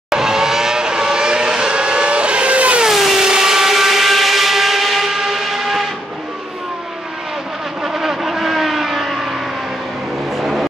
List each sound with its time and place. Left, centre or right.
0.1 s vehicle: centre; by 2.8 s right
2.9 s vehicle: centre
3.2 s vehicle: centre
7.8 s vehicle: centre
10.4 s vehicle: centre